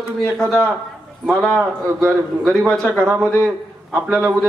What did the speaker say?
तुम्ही एखादा मला गरिबाच्या घरामध्ये आपल्याला उद्या.